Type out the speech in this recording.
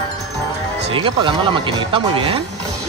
Sigue pagando la maquinita, muy bien.